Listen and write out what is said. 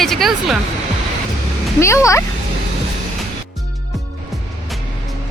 घ्यायची काय उचलून? मी वर.